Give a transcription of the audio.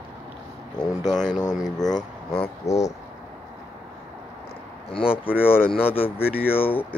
Phone dying on me, bro. My fault. I'm gonna put out another video.